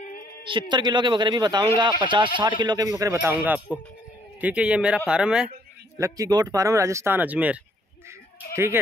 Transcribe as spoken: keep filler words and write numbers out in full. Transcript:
सत्तर किलो के बकरे भी बताऊंगा, पचास साठ किलो के भी बकरे बताऊंगा आपको, ठीक है। ये मेरा फार्म है, लक्की गोट फार्म, राजस्थान अजमेर, ठीक है।